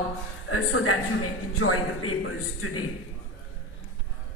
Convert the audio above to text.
So that you may enjoy the papers today.